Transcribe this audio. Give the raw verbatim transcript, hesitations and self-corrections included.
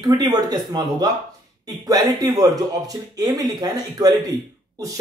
Equity word का इस्तेमाल होगा। इक्वालिटी वर्ड जो ऑप्शन ए में लिखा है ना, इक्वालिटी, उस।